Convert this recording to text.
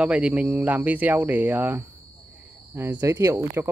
Do vậy thì mình làm video để giới thiệu cho các.